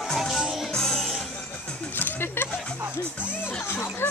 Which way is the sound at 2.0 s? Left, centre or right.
Left.